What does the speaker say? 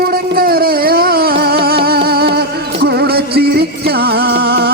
കൂടെ കരയാൻ, കൂടെ ചിരിക്കാൻ.